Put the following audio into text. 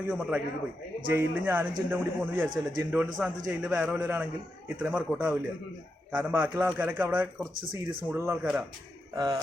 Humour ട്രാക്കിലേക്ക് പോയി. ജയിലിൽ ഞാനും ജിൻഡോ കൂടി പോകുന്നു വിചാരിച്ചല്ല. ജിന്റോന്റെ സ്ഥാനത്ത് ജയിലിൽ വേറെ വല്ലവരാണെങ്കിൽ ഇത്രയും വർക്കൗട്ട് ആവില്ല. കാരണം ബാക്കിയുള്ള ആൾക്കാരൊക്കെ അവിടെ കുറച്ച് സീരിയസ് മൂഡുള്ള ആൾക്കാരാണ്.